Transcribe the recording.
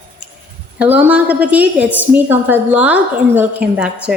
Hello mga kapatid, it's me, Comfort Vlog, and welcome back to